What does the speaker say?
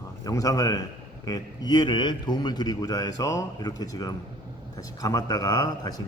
영상을 이해를 도움을 드리고자 해서 이렇게 지금 다시 감았다가 다시.